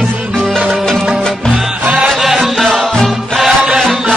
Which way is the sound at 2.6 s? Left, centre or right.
Centre.